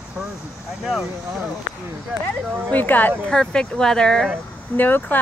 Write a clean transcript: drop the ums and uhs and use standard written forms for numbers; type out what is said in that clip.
Perfect. I know. We've got perfect weather, no clouds.